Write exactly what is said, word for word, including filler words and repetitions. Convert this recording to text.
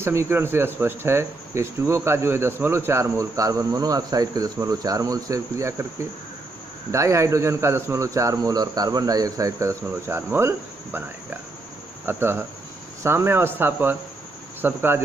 समीकरण से स्पष्ट है कि H two O का जो है दशमलव चार मोल कार्बन मोनोऑक्साइड के दशमलव चार मोल से अभिक्रिया करके डाई हाइड्रोजन का दशमलव चार मोल और कार्बन डाइऑक्साइड का दशमलव चार मोल बनाएगा। अतः साम्यावस्था पर सबका।